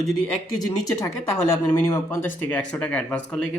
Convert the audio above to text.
যদি 1 কেজির নিচে থাকে তাহলে আপনার মিনিমাম 50 থেকে 100 টাকা অ্যাডভান্স করলে।